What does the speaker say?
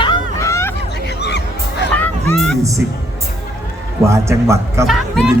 20 กว่าจังหวัดครับเป็นดิน